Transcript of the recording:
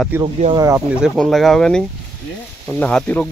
हाथी रोक दिया होगा आपने, इसे फोन लगाया होगा नहीं, उनने हाथी रोक।